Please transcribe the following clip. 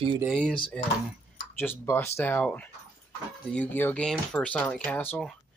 Few days and just bust out the Yu-Gi-Oh game for Silent Castle.